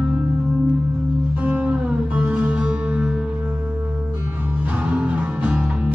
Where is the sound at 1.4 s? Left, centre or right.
Right.